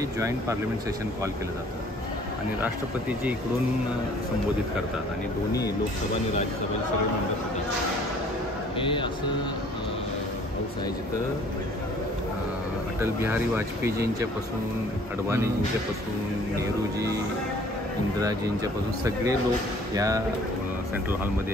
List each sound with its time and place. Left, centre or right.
2.6 s speech: centre
8.7 s speech: centre
13.0 s speech: centre
15.2 s speech: centre
18.2 s speech: centre